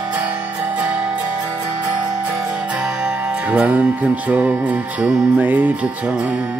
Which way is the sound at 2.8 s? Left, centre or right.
Centre.